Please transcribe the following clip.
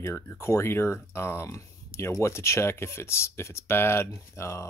Your core heater, you know, what to check if it's bad.